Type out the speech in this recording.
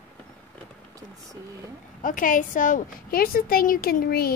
Can see it. Okay, so here's the thing you can read.